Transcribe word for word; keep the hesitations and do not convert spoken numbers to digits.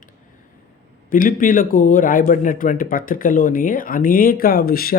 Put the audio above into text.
ఫిలిప్పీలకు రాయబడినటువంటి పత్రికలోని అనేక విషయాలు.